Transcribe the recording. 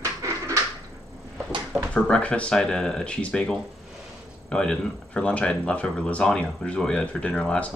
For breakfast, I had a cheese bagel. No, I didn't. For lunch, I had leftover lasagna, which is what we had for dinner last night.